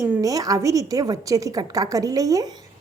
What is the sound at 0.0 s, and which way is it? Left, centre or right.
A woman's voice, centre.